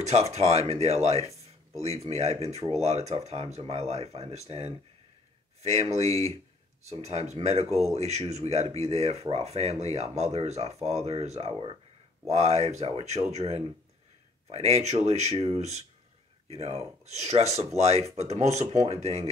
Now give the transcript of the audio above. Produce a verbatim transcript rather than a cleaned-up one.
Tough time in their life. Believe me, I've been through a lot of tough times in my life. I understand family, sometimes medical issues. We gotta be there for our family, our mothers, our fathers, our wives, our children, financial issues, you know, stress of life. But the most important thing